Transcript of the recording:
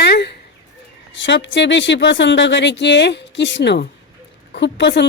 সবচেয়ে বেশি পছন্দ করে কে? কৃষ্ণ। খুব পছন্দ।